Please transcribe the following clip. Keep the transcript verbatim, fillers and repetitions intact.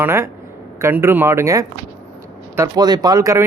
கன்று மாடுங்க. தற்போதைய பால் கறவை.